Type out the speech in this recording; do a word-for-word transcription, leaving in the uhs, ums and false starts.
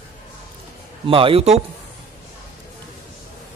Mở YouTube.